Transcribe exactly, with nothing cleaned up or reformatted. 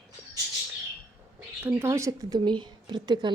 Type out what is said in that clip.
पण पाहू शकता तुम्ही प्रत्येकाला.